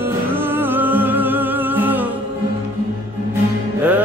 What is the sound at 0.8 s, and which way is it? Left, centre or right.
Music, centre.